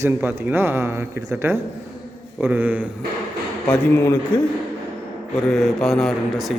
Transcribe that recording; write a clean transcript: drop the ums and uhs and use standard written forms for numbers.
பார்த்தீங்கன்னா கிட்டத்தட்ட ஒரு 13க்கு ஒரு 16ன்ற சைஸ்.